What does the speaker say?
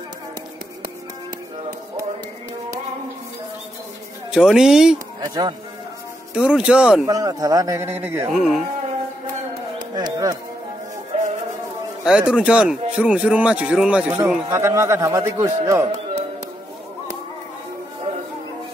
Johnny. John. Turun John. Paling dalane ngene-ngene iki ya. Heeh. Ayo turun John. Suruh maju, suruh maju, suruh. Makan-makan hama tikus, yo.